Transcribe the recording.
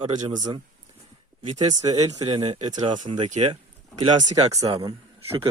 Aracımızın vites ve el freni etrafındaki plastik aksamın şu